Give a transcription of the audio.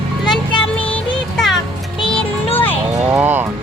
มันจะมีที่ตักดินด้วย อ๋อ